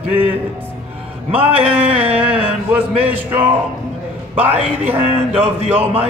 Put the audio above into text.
Pit. My hand was made strong by the hand of the Almighty.